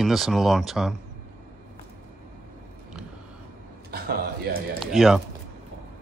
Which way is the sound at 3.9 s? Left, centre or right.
Right.